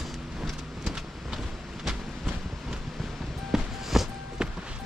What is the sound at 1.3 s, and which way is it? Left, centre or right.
Vehicle, centre.